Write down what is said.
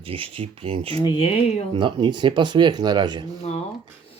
35. Jeju. No, nic nie pasuje jak na razie. No.